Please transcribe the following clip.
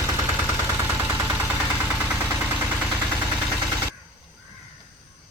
(no speech)